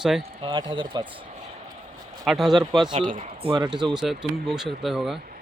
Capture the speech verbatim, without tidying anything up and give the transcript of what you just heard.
आहे. हा आठ हजार पाच. आठ हजार पाच. आठ हजार पाच. व्हरायटीचा ऊस आहे, तुम्ही बघू शकता हो का.